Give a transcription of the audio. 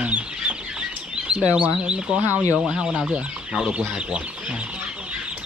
Đều mà, nó có hao nhiều không ạ? Hao con nào chưa? Hao được có hai con. À.